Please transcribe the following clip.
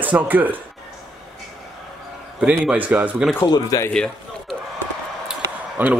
It's not good. But anyways, guys, we're going to call it a day here. I'm going to